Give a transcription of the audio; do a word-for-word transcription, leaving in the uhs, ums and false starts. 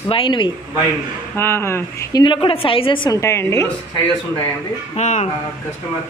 వైన్వి. Wine. ఆహా. ఇందులో కూడా సైజెస్ ఉంటాయండి? సైజెస్ ఉంటాయండి. ఆ. కస్టమర్.